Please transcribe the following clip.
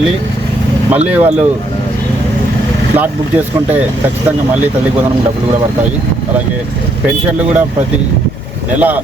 మళ్ళీ వాళ్ళు plot book చేసుకుంటే ఖచ్చితంగా మళ్ళీ తల్లికి వందనం డబ్బులు కూడా పడతాయి. అలాగే పెన్షన్లు కూడా ప్రతి నెల.